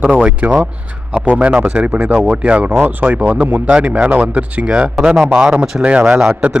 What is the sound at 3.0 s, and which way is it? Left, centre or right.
Speech, right.